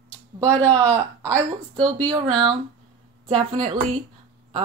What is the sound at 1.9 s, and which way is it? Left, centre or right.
Speech, centre.